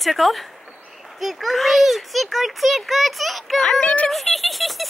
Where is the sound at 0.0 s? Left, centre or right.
Centre.